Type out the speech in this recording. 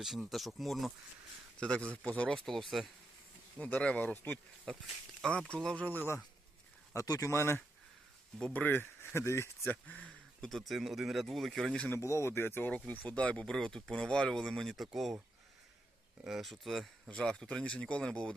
На те, що хмурно, це так все позаростало все. Ну, дерева ростуть. А пчола вже лила. А тут у мене бобри, дивіться. Тут оцей один ряд вуликів, раніше не було води, а цього року тут вода, і бобри отут понавалювали мені такого, що це жах. Тут раніше ніколи не було води.